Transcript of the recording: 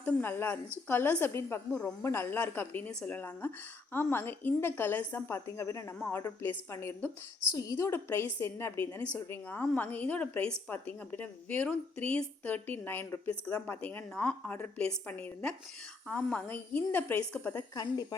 நல்லா இருந்துச்சு. கலர்ஸ் அப்படின்னு பார்க்கும்போது ரொம்ப நல்லா இருக்குது அப்படின்னு சொல்லலாங்க. ஆமாங்க, இந்த கலர்ஸ் தான் பார்த்தீங்க அப்படின்னா நம்ம ஆர்டர் ப்ளேஸ் பண்ணியிருந்தோம். ஸோ இதோட ப்ரைஸ் என்ன அப்படின்னு தானே சொல்கிறீங்க. ஆமாங்க, இதோட ப்ரைஸ் பார்த்தீங்க அப்படின்னா வெறும் 339 ருபீஸ்க்கு தான் பார்த்தீங்கன்னா நான் ஆர்டர் ப்ளேஸ் பண்ணியிருந்தேன். ஆமாங்க, இந்த ப்ரைஸ்க்கு பார்த்தா கண்டிப்பாக.